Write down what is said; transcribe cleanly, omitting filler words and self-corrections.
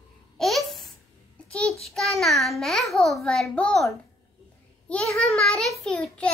इस चीज का नाम है होवर बोर्ड। ये हमारे फ्यूचर।